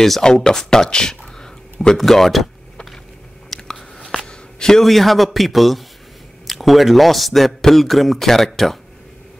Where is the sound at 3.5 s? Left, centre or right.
Centre.